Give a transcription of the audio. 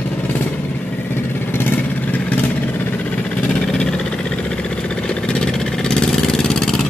(no speech)